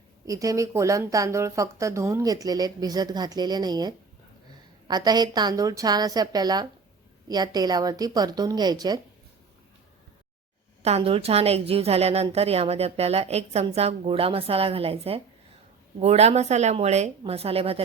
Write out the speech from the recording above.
इथे मी कोलम तांदूळ फक्त धुवून घेतलेले आहेत, भिजत घातलेले नाही आहेत. आता हे तांदूळ छान असे आपल्याला या तेलावरती परतून घ्यायचे आहेत. तांदूळ छान एकजीव झाल्यानंतर यामध्ये आपल्याला 1 चमचा गोडा मसाला घालायचा आहे. गोडा मसाल्यामुळे मसाले भाताला